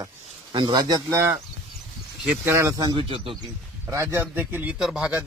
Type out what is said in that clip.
आणि राज्यातल्या शेतकऱ्याला सांगू इच्छितो की राज्यात देखील इतर भागात.